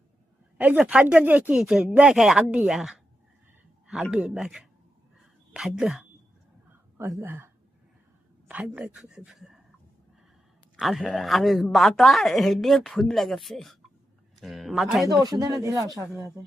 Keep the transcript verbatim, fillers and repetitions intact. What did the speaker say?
এই যে ফাদ্য দিয়ে কি হয়েছে দেখ, হাত দিয়া হাত দিয়ে দেখ, ফাদ্য ফাদ্য। আর আর মাথা হেঁটে ফুল গেছে মাথায়। আমি তো ওষুধ এনে দিলাম সাথে সাথে।